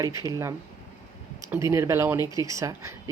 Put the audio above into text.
বাড়ি ফিরলাম। দিনের বেলা অনেক রিক্সা।